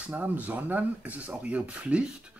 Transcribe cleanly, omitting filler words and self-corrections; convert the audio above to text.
Sondern es ist auch ihre Pflicht.